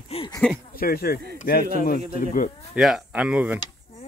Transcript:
Sure. We have to move to the group. Yeah, I'm moving.